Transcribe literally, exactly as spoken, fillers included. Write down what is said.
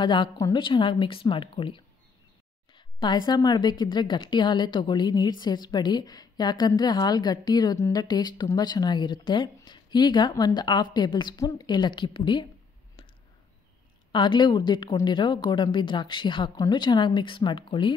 ಅದು ಹಾಕ್ಕೊಂಡು ಚೆನ್ನಾಗಿ ಮಿಕ್ಸ್ ಮಾಡ್ಕೊಳ್ಳಿ. ಪಾಯಸ ಮಾಡಬೇಕಿದ್ರೆ ಗಟ್ಟಿ ಹಾಲೇ ತೊಗೊಳ್ಳಿ, ನೀರು ಸೇರಿಸ್ಬೇಡಿ. ಯಾಕಂದರೆ ಹಾಲು ಗಟ್ಟಿ ಇರೋದ್ರಿಂದ ಟೇಸ್ಟ್ ತುಂಬ ಚೆನ್ನಾಗಿರುತ್ತೆ. ಈಗ ಒಂದು half table spoon ಏಲಕ್ಕಿ ಪುಡಿ, ಆಗಲೇ ಹುರಿದಿಟ್ಕೊಂಡಿರೋ ಗೋಡಂಬಿ ದ್ರಾಕ್ಷಿ ಹಾಕ್ಕೊಂಡು ಚೆನ್ನಾಗಿ ಮಿಕ್ಸ್ ಮಾಡ್ಕೊಳ್ಳಿ.